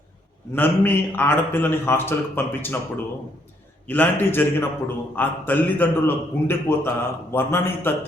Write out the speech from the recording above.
నమ్మి ఆడపిల్లని హాస్టల్కి పంపించినప్పుడు ఇలాంటివి జరిగినప్పుడు ఆ తల్లిదండ్రుల గుండెకోత వర్ణనీత.